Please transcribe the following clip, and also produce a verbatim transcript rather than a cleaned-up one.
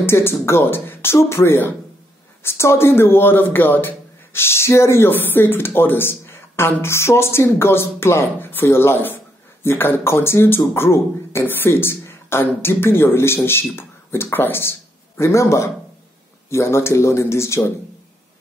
To God through prayer, studying the Word of God, sharing your faith with others, and trusting God's plan for your life, you can continue to grow in faith and deepen your relationship with Christ. Remember, you are not alone in this journey.